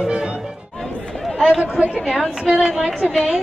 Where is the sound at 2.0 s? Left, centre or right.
Centre.